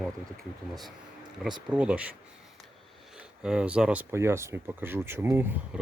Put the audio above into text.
От такий от у нас розпродаж. Зараз поясню, покажу чому.